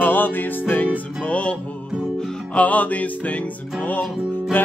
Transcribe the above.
All these things and more, all these things and more.